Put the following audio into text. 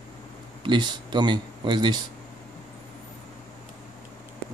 Please tell me, what is this?